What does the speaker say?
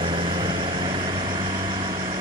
(no speech)